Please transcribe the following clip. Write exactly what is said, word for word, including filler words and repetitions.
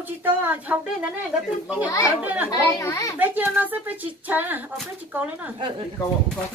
Chị to học đây nè, cái thứ cái đây nè. Bây giờ nó sẽ phải chỉ chơi nè, ở phải chỉ câu lên nè.